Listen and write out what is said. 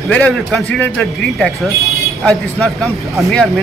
Whereas we consider the green taxes, as this not comes may or may.